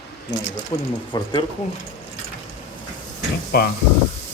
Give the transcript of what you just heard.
Ну, заходимо в квартирку. Опа.